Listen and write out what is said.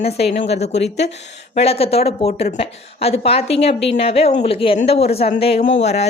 என்ன செய்யணுங்கிறது குறித்து விளக்கத்தோடு போட்டிருப்பேன். அது பார்த்தீங்க அப்படின்னாவே உங்களுக்கு எந்த ஒரு சந்தேகமும் வராது.